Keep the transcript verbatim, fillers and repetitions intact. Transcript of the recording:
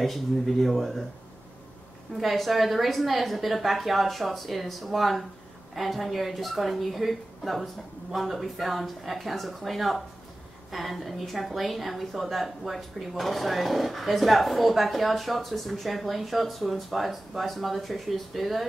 In the video were there? Okay, so the reason there's a bit of backyard shots is, one, Antonio just got a new hoop. That was one that we found at Council Cleanup, and a new trampoline, and we thought that worked pretty well. So there's about four backyard shots with some trampoline shots. We were inspired by some other trick shooters to do those.